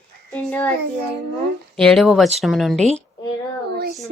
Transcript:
రెండవ అధ్యాయము 7వ వచనము నుండి 7వ వచనం.